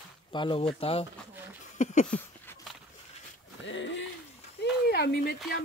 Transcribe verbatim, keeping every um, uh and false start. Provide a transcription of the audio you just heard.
Palo botado. Sí, a mí metía.